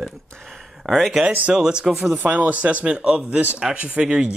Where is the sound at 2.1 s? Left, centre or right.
Right.